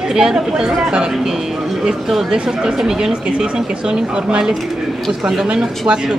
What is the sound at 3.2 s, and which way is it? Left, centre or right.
Speech, right.